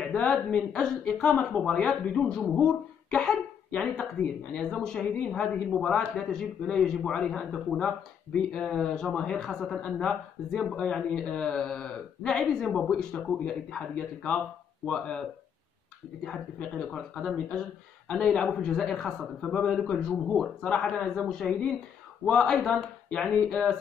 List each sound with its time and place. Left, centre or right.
0.0 s a man's voice: centre
2.4 s a man's voice: centre
16.5 s a man's voice: centre